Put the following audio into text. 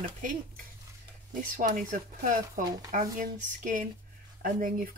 A pink. This one is a purple onion skin, and then you've